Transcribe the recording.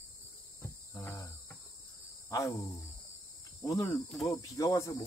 아유, 오늘 뭐 비가 와서 못.